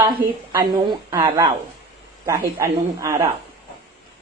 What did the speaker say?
Kahit anong araw. Kahit anong araw.